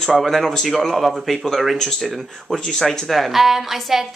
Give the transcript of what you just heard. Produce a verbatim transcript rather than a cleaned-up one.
twelve, and then obviously you've got a lot of other people that are interested, and what did you say to them? Um, I said